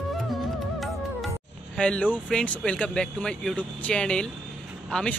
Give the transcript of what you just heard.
Hello friends, welcome back to my YouTube channel. আমি